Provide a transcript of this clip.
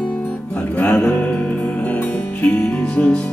I'd rather have Jesus.